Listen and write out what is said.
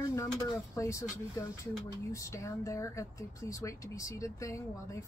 Number of places we go to where you stand there at the please wait to be seated thing while they